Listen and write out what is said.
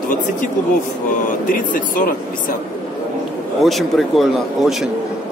20 кубов, 30, 40, 50. Очень прикольно, очень.